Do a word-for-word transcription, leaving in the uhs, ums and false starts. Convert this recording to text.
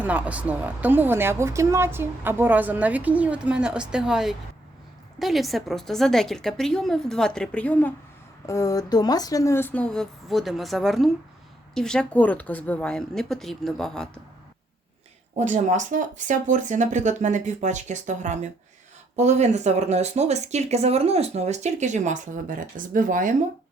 Основа. Тому вони або в кімнаті, або разом на вікні, от в мене остигають. Далі все просто. За декілька прийомів, два-три прийоми, до масляної основи вводимо заварну і вже коротко збиваємо, не потрібно багато. Отже, масло, вся порція, наприклад, в мене півпачки сто грамів, половина заварної основи, скільки заварної основи, стільки ж і масла ви берете. Збиваємо.